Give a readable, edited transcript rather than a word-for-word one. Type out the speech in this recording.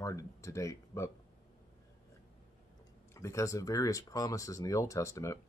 Hard to date, but because of various promises in the Old Testament,